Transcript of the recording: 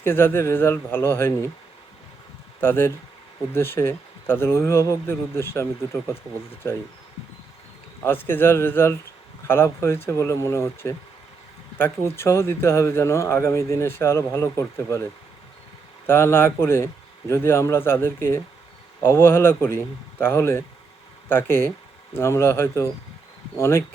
আজকে যাদের রেজাল্ট ভালো হয়নি তাদের উদ্দেশ্যে, তাদের অভিভাবকদের উদ্দেশ্যে আমি দুটো কথা বলতে চাই। আজকে যার রেজাল্ট খারাপ হয়েছে বলে মনে হচ্ছে, তাকে উৎসাহ দিতে হবে যেন আগামী দিনে সে আরও ভালো করতে পারে। তা না করে যদি আমরা তাদেরকে অবহেলা করি, তাহলে তাকে আমরা হয়তো অনেক।